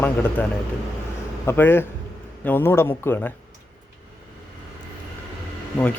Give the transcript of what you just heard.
കെടുത്താനായിട്ട്. അപ്പോൾ ഞാൻ ഒന്നുകൂടെ മുക്കുകയാണേ. നോക്കി.